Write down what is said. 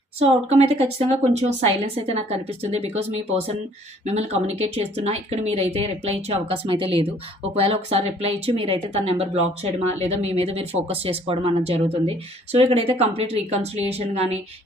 So outcome అయితే ఖచ్చితంగా కొంచెం సైలెన్స్ అయితే నాకు కనిపిస్తుంది. Because me person మిమ్మల్ని కమ్యూనికేట్ చేస్తున్నా ఇక్కడ మీరైతే రిప్లై ఇచ్చే అవకాశం అయితే లేదు. ఒకవేళ ఒకసారి రిప్లై ఇచ్చి మీరైతే తన నెంబర్ బ్లాక్ చేయడమా లేదా మీ మీద మీరు ఫోకస్ చేసుకోవడం అన్నది జరుగుతుంది. సో ఇక్కడైతే కంప్లీట్ రీకన్సిలియేషన్ కానీ.